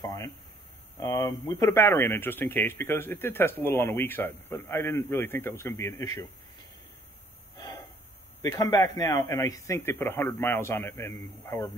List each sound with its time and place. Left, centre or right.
0.0 s speech: centre
7.5 s gasp: centre
8.4 s speech: centre